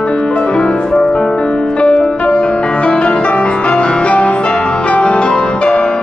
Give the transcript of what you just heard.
(no speech)